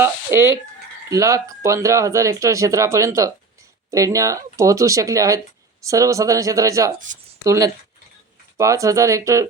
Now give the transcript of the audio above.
1,15,000 hectare क्षेत्रापर्यंत पेरण्या पोहोचू शकल्या आहेत. सर्वसाधारण क्षेत्राच्या तुलनेत 5,000 हेक्टर.